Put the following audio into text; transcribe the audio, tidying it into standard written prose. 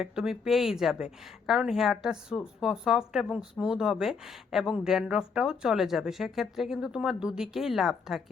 তুমি পেয়েই যাবে, কারণ হেয়ারটা সফট এবং স্মুথ হবে এবং ড্যান্ড্রফটাও চলে যাবে। সেক্ষেত্রে কিন্তু তোমার দুদিকেই লাভ থাকে।